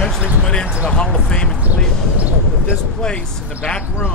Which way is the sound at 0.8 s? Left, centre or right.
Centre.